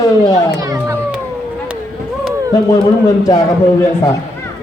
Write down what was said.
อง นักมวยมุมน้ำเงินจากอำเภอเวียงสะ